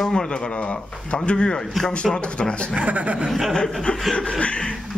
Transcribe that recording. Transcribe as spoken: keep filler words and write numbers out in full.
生まれだから誕生日は一回もしてもらったことないですね。